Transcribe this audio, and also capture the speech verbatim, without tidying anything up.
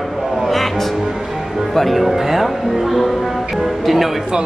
Hat. Buddy old pal. Didn't know he'd follow.